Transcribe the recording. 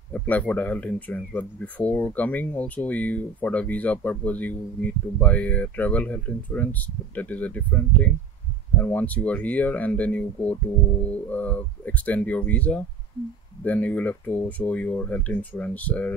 Apply for the health insurance. But before coming also, you for the visa purpose, you need to buy a travel health insurance, but that is a different thing. And once you are here and then you go to extend your visa, then you will have to show your health insurance.